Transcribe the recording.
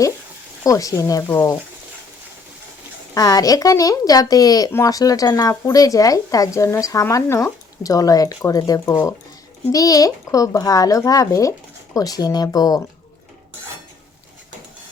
কষিয়ে নেব। আর এখানে যাতে মশলাটা না পুড়ে যায় তার জন্য সামান্য জল অ্যাড করে দেব। দিয়ে খুব ভালোভাবে কষিয়ে নেব।